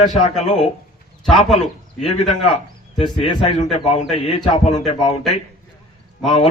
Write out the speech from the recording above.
శాఖలో చేపలు ఏ విధంగా తెస్తే ఏ సైజు ఉంటే బాగుంటాయి, ఏ చేపలు ఉంటే బాగుంటాయి, మా.